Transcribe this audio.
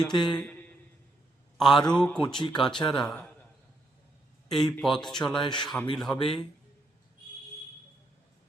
আরও কচি কাচারা এই পথ চলায় সামিল হবে।